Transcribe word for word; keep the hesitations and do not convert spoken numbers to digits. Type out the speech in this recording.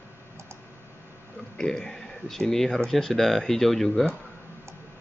Oke, di sini harusnya sudah hijau juga.